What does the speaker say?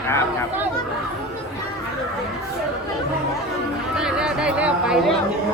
ครับครับ ได้แล้วได้แล้วไปแล้ว